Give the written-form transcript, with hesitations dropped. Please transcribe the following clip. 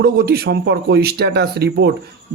অগ্রগতি সম্পর্ক status report.